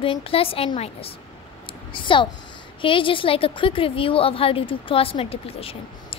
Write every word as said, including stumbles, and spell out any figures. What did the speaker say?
Doing plus and minus. So here's just like a quick review of how to do cross multiplication.